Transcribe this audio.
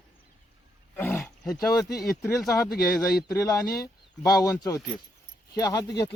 ह्याच्यावरती इत्रीलचा हात घ्यायचा, इत्रील आणि 5234 हे हात घेतला.